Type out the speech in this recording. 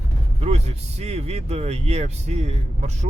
Друзі, всі відео є, всі маршрути.